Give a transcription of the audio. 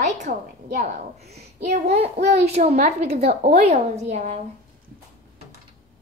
Coloring yellow. It won't really show much because the oil is yellow.